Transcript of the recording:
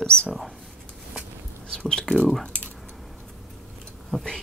So it's supposed to go up.